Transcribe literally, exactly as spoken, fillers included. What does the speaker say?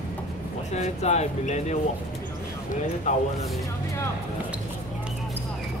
我现在在 Millenia Walk，Millenia Tower 那边。